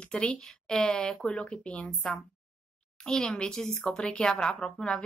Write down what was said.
Quello che pensa. E invece si scopre che avrà proprio una